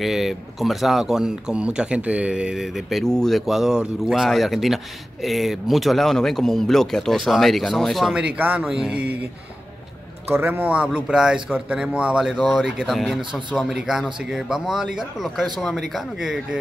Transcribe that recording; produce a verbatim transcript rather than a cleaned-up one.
Eh, conversaba con, con mucha gente de, de, de Perú, de Ecuador, de Uruguay, Exacto. de Argentina. Eh, muchos lados nos ven como un bloque a todo Exacto, Sudamérica, ¿no? Somos sudamericanos y, eh. y corremos a Blue Price, tenemos a Valedori, que también eh. son sudamericanos, así que vamos a ligar con los callos sudamericanos que, que